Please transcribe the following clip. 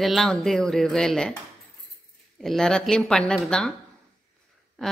இதெல்லாம் வந்து ஒரு வேலை, எல்லா இடத்துலையும் பண்ணது தான்.